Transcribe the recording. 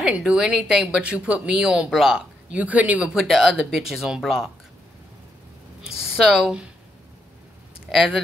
I didn't do anything, but you put me on block. You couldn't even put the other bitches on block. So, as of